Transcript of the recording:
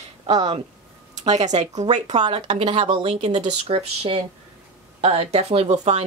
Like I said, great product. I'm going to have a link in the description. Definitely will find